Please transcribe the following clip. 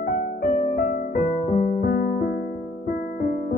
(no speech)